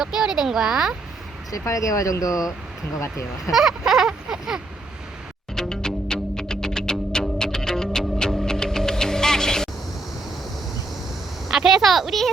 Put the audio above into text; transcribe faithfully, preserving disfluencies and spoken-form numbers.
몇 개월이 된 거야? 칠, 팔 개월 정도 된 것 같아요. 아, 그래서 우리.